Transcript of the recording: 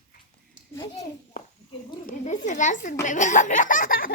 This is Russian.